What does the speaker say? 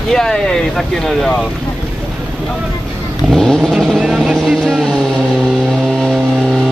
Jej, taky nedal. Startuje na Maštice.